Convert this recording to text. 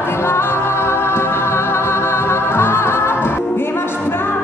Imaš pravo.